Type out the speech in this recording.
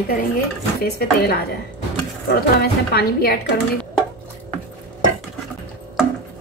करेंगे फेस पे तेल आ जाए। थोड़ा थोड़ा मैं इसमें पानी भी ऐड करूँगी।